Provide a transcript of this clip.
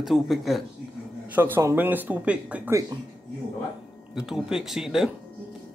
Toothpick at? Shucks on, bring this toothpick, quick, quick. What? The toothpick, see it there?